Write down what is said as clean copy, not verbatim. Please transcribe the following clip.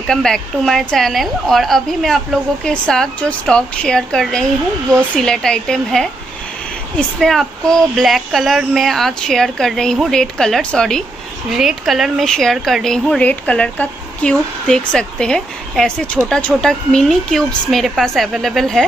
Welcome back to my channel. और अभी मैं आप लोगों के साथ जो स्टॉक शेयर कर रही हूँ वो सिलेट आइटम है। इसमें आपको ब्लैक कलर में आज शेयर कर रही हूँ, red colour में शेयर कर रही हूँ। रेड कलर का क्यूब देख सकते हैं, ऐसे छोटा छोटा मिनी क्यूब्स मेरे पास अवेलेबल है।